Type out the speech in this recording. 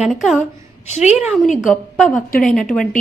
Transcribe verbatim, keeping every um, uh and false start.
కనుక శ్రీరాముని గొప్ప భక్తుడైనటువంటి.